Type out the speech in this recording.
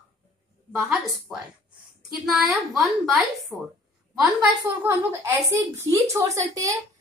बाहर स्क्वायर। कितना आया 1/4। 1/4 को हम लोग ऐसे भी छोड़ सकते हैं।